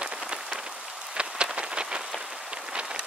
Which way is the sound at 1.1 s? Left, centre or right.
Right.